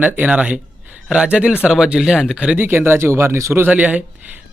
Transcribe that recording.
येणार आहे. राज्यातील सर्व जिल्ह्यांत खरेदी केंद्राची उभारणी सुरू झाली आहे.